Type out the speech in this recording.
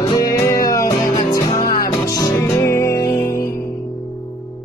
Live in a time machine.